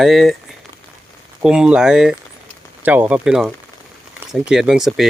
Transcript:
กลุ่มหลายเจ้าครับพี่น้อง สังเกตเบิ่งสเปร